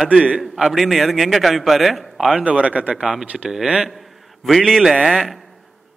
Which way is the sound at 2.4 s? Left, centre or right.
Right.